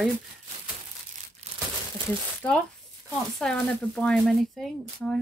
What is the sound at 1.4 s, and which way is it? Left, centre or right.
Crumpling, right.